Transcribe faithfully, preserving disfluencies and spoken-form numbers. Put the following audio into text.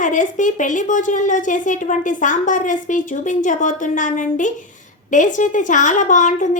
Recipe పెళ్లి భోజనంలో చేసేటువంటి సాంబార్ రెసిపీ చూపించబోతున్నానండి. టేస్ట్ అయితే చాలా బాగుంటుంది.